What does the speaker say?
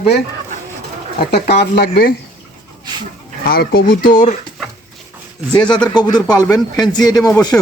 একটা কার্ড লাগবে। আর কবুতর, যে জাতের কবুতর পালবেন ফ্যান্সি আইটেম অবশ্যই।